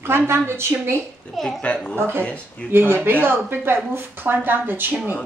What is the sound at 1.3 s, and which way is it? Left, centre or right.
Speech, centre.